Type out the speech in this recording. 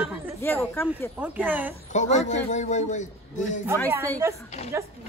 Diego, come here. Okay. Oh, wait, wait, wait, wait, wait. Diego. I say just.